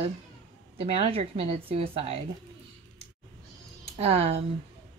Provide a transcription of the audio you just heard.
The manager committed suicide.